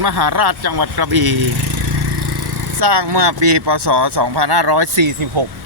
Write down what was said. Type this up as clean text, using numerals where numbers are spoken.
มหาราชจังหวัดกระบี่ สร้างเมื่อปีพ.ศ. 2546